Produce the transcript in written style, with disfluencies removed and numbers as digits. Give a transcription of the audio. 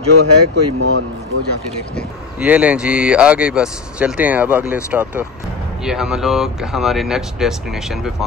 जो है कोई मॉल, वो जाके देखते हैं। ये लें जी, आ गई बस, चलते हैं अब अगले स्टॉप तक। ये हम लोग हमारे नेक्स्ट डेस्टिनेशन पे।